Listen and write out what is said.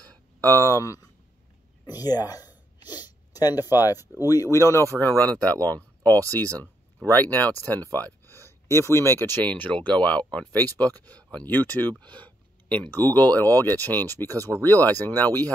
Yeah, 10 to 5. We don't know if we're going to run it that long all season. Right now, it's 10 to 5. If we make a change, it'll go out on Facebook, on YouTube, in Google. It'll all get changed because we're realizing now we